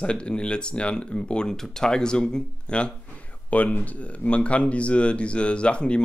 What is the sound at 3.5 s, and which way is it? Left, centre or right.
Speech, left.